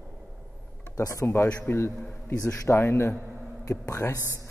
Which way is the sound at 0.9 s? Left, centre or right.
Left.